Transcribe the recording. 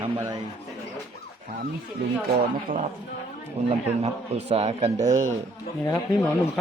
ทำอะไร ถามลุงกรนะครับ คุณลำพึงครับปรึกษากันเด้อ นี่นะครับพี่หมอหนุ่มครับ